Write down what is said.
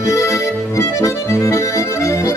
(no speech)